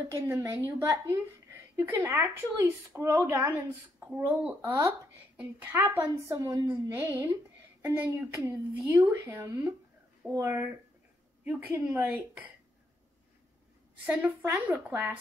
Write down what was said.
Click in the menu button. You can actually scroll down and scroll up and tap on someone's name, and then you can view him, or you can like send a friend request.